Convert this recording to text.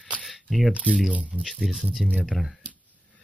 И отпилил на 4 сантиметра.